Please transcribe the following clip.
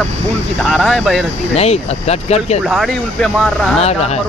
खून की धाराएं बह रही नहीं, कट कट के कुल्हाड़ी उन पे मार रहा है।